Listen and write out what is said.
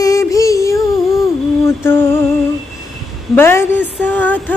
भी यूं तो बरसा था।